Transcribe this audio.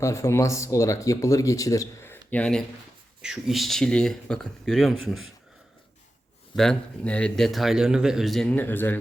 Performans olarak yapılır geçilir. Yani şu işçiliği bakın, görüyor musunuz? Ben detaylarını ve özenini özellikle.